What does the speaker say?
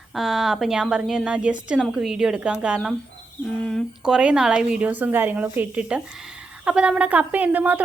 അപ്പോൾ ഞാൻ പറഞ്ഞു എന്നാൽ ജസ്റ്റ് നമുക്ക് വീഡിയോ എടുക്കാം, കാരണം കുറേ നാളായി വീഡിയോസും കാര്യങ്ങളൊക്കെ ഇട്ടിട്ട്. അപ്പോൾ നമ്മുടെ കപ്പ എന്തുമാത്രം